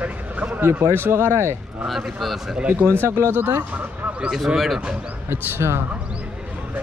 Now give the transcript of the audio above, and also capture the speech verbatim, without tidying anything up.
ये पर्स वगैरह है? हाँ जी, पर्स है। ये कौन सा क्लॉथ होता है? ये स्वेड होता है। अच्छा।